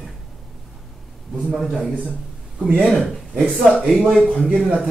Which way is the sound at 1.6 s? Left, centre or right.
Centre.